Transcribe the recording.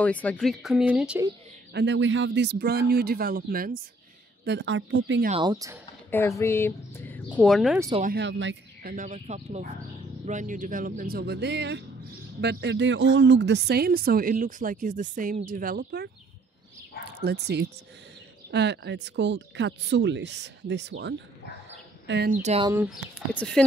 It's like Greek community, and then we have these brand new developments that are popping out every corner. So I have like another couple of brand new developments over there, but they all look the same, so it looks like it's the same developer. Let's see, it's called Katsoulis, this one, and it's a